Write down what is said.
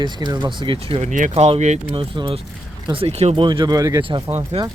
İlişkiniz nasıl geçiyor? Niye kavga etmiyorsunuz? Nasıl 2 yıl boyunca böyle geçer falan filan.